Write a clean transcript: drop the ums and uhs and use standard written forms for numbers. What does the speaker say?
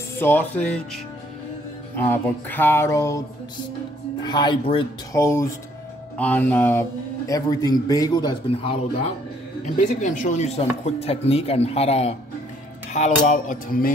Sausage, avocado, hybrid toast on everything bagel that's been hollowed out. And basically I'm showing you some quick technique on how to hollow out a tomato.